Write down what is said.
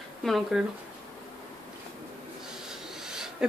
Ma non credo. E